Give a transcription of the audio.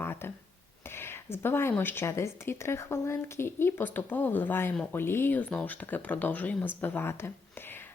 Збиваємо ще десь 2-3 хвилинки і поступово вливаємо олію, знову ж таки продовжуємо збивати.